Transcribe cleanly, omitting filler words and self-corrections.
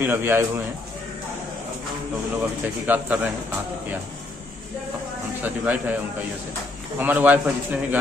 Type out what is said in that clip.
अभी आए हुए हैं तो वो लोग अभी तहकीकात कर रहे हैं कहाँ से किया है। हम सर्टिफाइड है उनका ये से। हमारे वाइफ का जितने भी।